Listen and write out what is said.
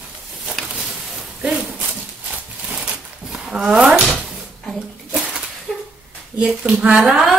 और अरे ये तुम्हारा।